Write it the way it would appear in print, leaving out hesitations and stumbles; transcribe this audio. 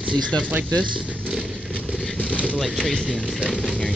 See stuff like this? People like Tracy and stuff come here.